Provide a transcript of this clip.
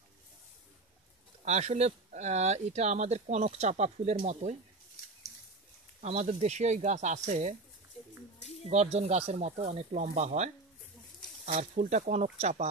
আসলে এটা আমাদের কনক চাঁপা ফুলের মতোই। আমাদের দেশে এই গাছ আছে, গর্জন গাছের মতো অনেক লম্বা হয়, আর ফুলটা কনক চাঁপা।